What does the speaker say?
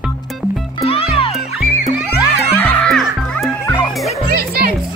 3 cents.